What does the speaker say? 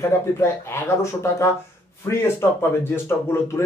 এখানে আপনি প্রায় 1100 টাকা ফ্রি স্টক পাবেন, যে স্টকগুলো তুলে।